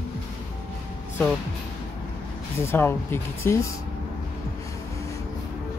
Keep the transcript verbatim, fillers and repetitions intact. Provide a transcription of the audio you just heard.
So this is how big it is.